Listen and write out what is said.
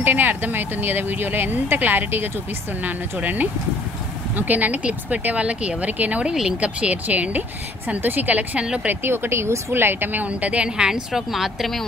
అంటేనే అర్థమవుతుంది కదా వీడియోలో ఎంత క్లారిటీగా చూపిస్తున్నాను చూడండి. ఓకేనండి, క్లిప్స్ పెట్టే వాళ్ళకి ఎవరికైనా కూడా ఈ link up share చేయండి. సంతోషి కలెక్షన్లో ప్రతి ఒక్కటి యూస్ఫుల్ ఐటమే ఉంటుంది and hand stock మాత్రమే.